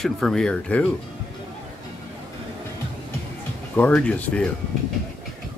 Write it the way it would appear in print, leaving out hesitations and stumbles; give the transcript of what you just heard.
From here too. Gorgeous view.